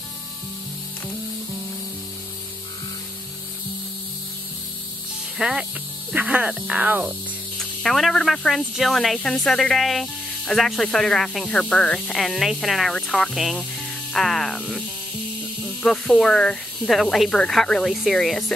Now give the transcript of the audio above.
Check that out. I went over to my friends Jill and Nathan's the other day. I was actually photographing her birth, and Nathan and I were talking before the labor got really serious.